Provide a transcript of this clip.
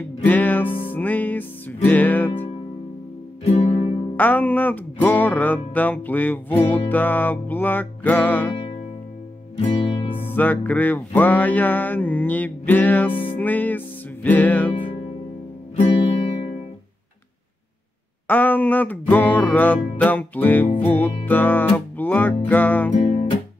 Небесный свет. А над городом плывут облака, закрывая небесный свет. А над городом плывут облака.